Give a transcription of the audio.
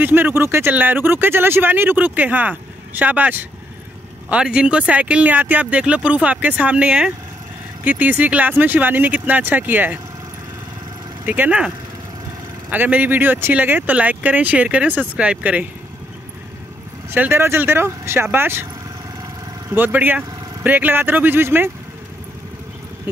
बीच में रुक रुक के चलना है, रुक रुक के चलो शिवानी, रुक रुक के, हाँ शाबाश। और जिनको साइकिल नहीं आती आप देख लो, प्रूफ आपके सामने है कि तीसरी क्लास में शिवानी ने कितना अच्छा किया है, ठीक है ना। अगर मेरी वीडियो अच्छी लगे तो लाइक करें, शेयर करें, सब्सक्राइब करें। चलते रहो चलते रहो, शाबाश, बहुत बढ़िया। ब्रेक लगाते रहो बीच बीच में।